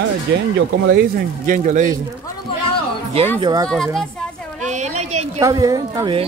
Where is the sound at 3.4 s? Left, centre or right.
Centre.